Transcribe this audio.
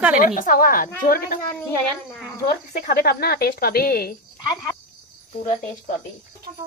काले नहीं सवाद झोर के तो नहीं आया, झोर से खाबे तब ना टेस्ट पाबे, पूरा टेस्ट पाबे।